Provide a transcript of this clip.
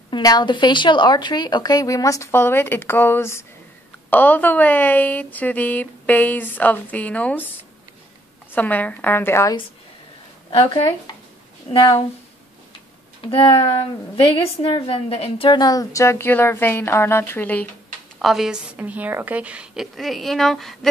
Now the facial artery, okay, we must follow it. It goes all the way to the base of the nose, somewhere around the eyes. Okay, now the vagus nerve and the internal jugular vein are not really obvious in here, okay? You know,